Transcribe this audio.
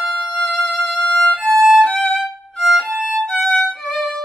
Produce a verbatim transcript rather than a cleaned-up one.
(no speech)